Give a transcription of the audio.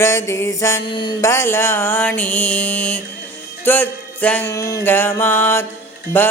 Pradisan balani Tvat sangamat.